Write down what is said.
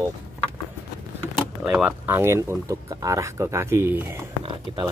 Lewat angin untuk ke arah ke kaki. Nah, kita